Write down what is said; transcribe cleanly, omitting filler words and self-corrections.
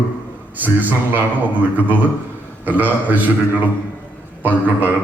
സീസണിലാണ് വന്ന് നിൽക്കുന്നത്. എല്ലാ ഐശ്വര്യങ്ങളും പങ്കുണ്ടാകട്ടെ.